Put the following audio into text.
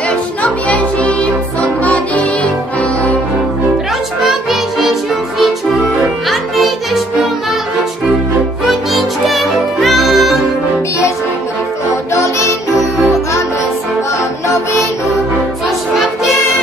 No běžím, sotva dýchám. Proč pak běžíš, Juříčku, a nejdeš pomalučku chodníčkem k nám? Běžím rychlo dolinu a nesu vám novinu, což pak tě.